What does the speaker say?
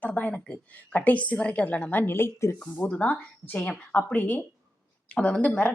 தான் எனக்கு கடைசி வரைக்கும் அதுல நம்ம நிலைத்திருக்கும் போதுதான் ஜெயம். அப்படி அவன் வந்து.